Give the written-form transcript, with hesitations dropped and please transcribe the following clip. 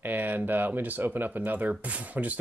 And let me just open up another, we'll just